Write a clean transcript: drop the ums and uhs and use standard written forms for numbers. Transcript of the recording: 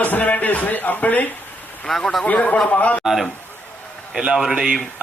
വേണ്ടി ശ്രീ അമ്പിളി ഈഴക്കോട് മഹാ ഞാനും എല്ലാവരുടെയും.